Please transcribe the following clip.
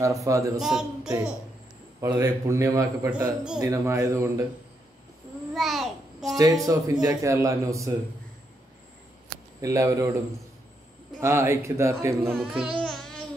അറഫ ദിവസത്തെ വളരെ പുണ്യമാക്കപ്പെട്ട ദിനമായതുകൊണ്ട് States of India Kerala News എല്ലാവരോടും ആ ഐക്യദാർഢ്യം നമുക്ക്.